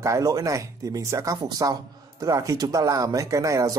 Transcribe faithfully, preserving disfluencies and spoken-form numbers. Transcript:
Cái lỗi này thì mình sẽ khắc phục sau, tức là khi chúng ta làm ấy, cái này là do.